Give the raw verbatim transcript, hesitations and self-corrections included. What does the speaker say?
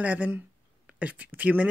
eleven, a few minutes.